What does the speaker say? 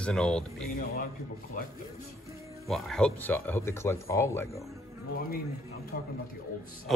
An old You know, a lot of people collect those. Well, I hope so. I hope they collect all Lego. Well, I mean, I'm talking about the old set.